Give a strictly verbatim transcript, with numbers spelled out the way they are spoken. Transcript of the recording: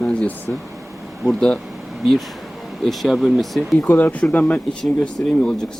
Yazısı. Burada bir eşya bölmesi. İlk olarak şuradan ben içini göstereyim yolcu kısmı.